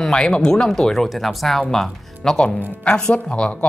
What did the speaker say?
Máy mà 4 năm tuổi rồi thì làm sao mà nó còn áp suất hoặc là.